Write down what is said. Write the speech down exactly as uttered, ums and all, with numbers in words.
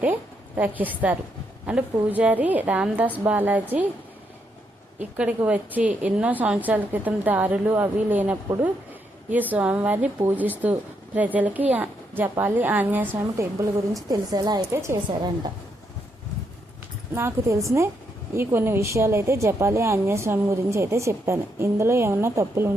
రక్షిస్తారు. అంటే పూజారి రామదాస్ బాలాజీ ఇక్కడికి వచ్చి ఎన్నో సంవత్సరాల క్రితం దారులు అవి లేనప్పుడు ఈ స్వామివారిని పూజిస్తూ ప్రజలకి జపాలి ఆంజనేయ స్వామి టెంపుల్ గురించి తెలిసేలా అయితే చేశారంట. నాకు తెలిసిన ఈ కొన్ని విషయాలు అయితే జపాలి ఆంజనేయ స్వామి గురించి అయితే చెప్పాను. ఇందులో ఏమన్నా తప్పులు.